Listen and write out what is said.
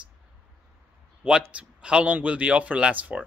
How long will the offer last for?